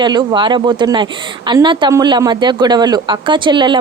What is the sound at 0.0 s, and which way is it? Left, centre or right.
Speech, centre.